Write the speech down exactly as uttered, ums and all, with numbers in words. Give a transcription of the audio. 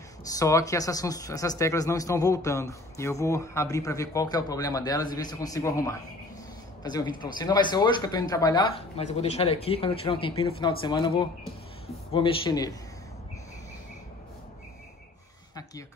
Só que essas, essas teclas não estão voltando. E eu vou abrir para ver qual que é o problema delas e ver se eu consigo arrumar. Fazer um vídeo para você. Não vai ser hoje que eu tô indo trabalhar, mas eu vou deixar ele aqui. Quando eu tirar um tempinho no final de semana eu vou, vou mexer nele. Aqui, ó.